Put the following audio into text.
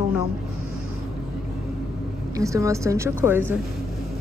Ou não. Mas tem bastante coisa.